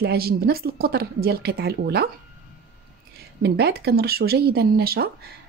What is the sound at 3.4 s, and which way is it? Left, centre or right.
Speech, right.